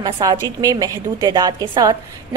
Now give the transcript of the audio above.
मसाजिद में महदूद तादाद के साथ।